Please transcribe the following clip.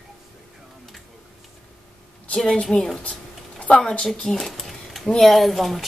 9 minut. Dwa meczyki. Nie, dwa meczyki.